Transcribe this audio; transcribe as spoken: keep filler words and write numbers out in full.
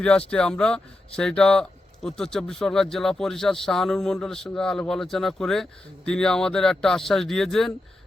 ফিরে আসছে আমরা সেইটা উত্তর চব্বিশ পরগনা জেলা পরিষদ শাহানুর মণ্ডলের সঙ্গে আলাপ আলোচনা করে তিনি আমাদের একটা আশ্বাস দিয়েছেন।